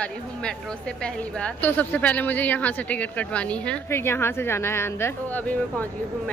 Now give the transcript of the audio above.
आ रही हूँ मेट्रो से पहली बार। तो सबसे पहले मुझे यहाँ से टिकट कटवानी है, फिर यहाँ से जाना है अंदर। तो अभी मैं पहुँच गई हूँ।